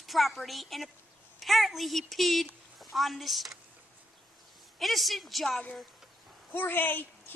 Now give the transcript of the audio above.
Property, and apparently he peed on this innocent jogger, Jorge.